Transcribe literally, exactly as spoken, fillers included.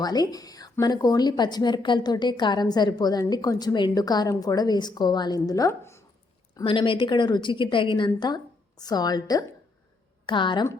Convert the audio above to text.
మనకు ఓన్లీ పచ్చిమిరపకాయలతోటే కారం సరిపోదండి, కొంచెం ఎండు కారం కూడా వేసుకోవాలి ఇందులో. మనమైతే ఇక్కడ రుచికి తగినంత సాల్ట్, కారం.